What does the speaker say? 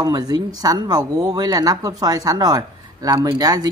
Mà dính sẵn vào gỗ với là nắp khớp xoay sẵn rồi, là mình đã dính.